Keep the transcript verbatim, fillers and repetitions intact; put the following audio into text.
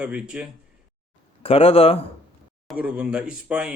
Tabii ki. Karadağ grubunda İspanya.